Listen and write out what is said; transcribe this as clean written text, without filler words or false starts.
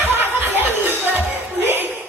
เสียอีกเลย